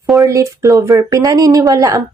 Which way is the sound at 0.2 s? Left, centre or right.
Right.